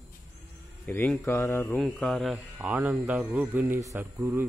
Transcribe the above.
ரீங்கார ரூங்கார ஆனந்த ரூபிணி சர்க்குரு.